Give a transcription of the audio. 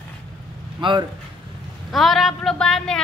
और आप लोग बाद में।